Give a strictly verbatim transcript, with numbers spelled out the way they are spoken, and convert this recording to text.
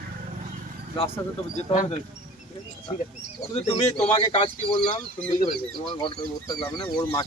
রাস্তাতে তো যেতে হবে তো। ঠিক আছে। শুধু তুমি তোমাকে কাজ কি বললাম, তুমি তোমার ঘর থেকে বসে থাকলাম না, ওর মা।